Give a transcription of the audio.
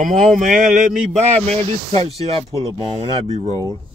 Come on, man. Let me buy, man. This type of shit I pull up on when I be rolling.